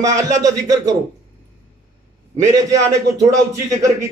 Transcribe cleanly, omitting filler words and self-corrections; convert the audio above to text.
اللہ دا ذکر کرو۔ میرے جیہاں نے کوئی تھوڑا اچی ذکر کیتا۔